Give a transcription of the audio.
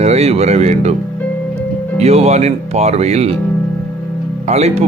நிறைவு பெற வேண்டும். யோவானின் பார்வையில் அழைப்பு.